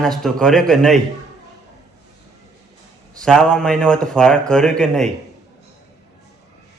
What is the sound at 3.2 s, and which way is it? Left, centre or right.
Speech, centre.